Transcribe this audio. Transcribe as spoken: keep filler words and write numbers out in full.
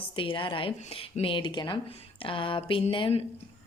തീരാറായി, മേടിക്കണം. പിന്നെ.